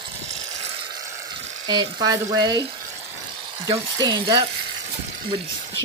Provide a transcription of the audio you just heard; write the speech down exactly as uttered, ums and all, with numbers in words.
And by the way, don't stand up when